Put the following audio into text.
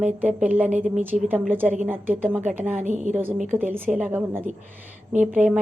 అయితే పెళ్ళి అనేది మీ జీవితంలో జరిగిన అత్యుత్తమ ఘటన అని ఈరోజు మీకు తెలిసేలాగా ఉన్నది. మీ ప్రేమ.